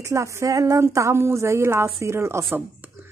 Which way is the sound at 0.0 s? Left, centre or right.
Right.